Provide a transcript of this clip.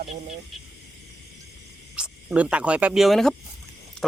เดินตักหอยแป๊บเดียวเองนะครับ